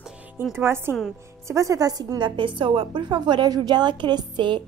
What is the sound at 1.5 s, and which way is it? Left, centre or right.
A woman's voice, right.